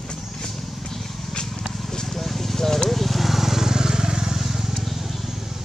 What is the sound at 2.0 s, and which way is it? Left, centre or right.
Vehicle, centre.